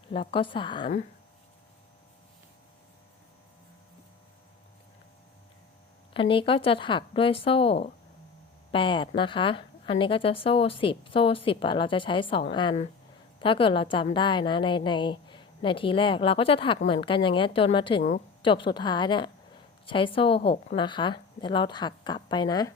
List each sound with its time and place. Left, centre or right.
0.1 s a woman's voice: left
6.1 s a woman's voice: left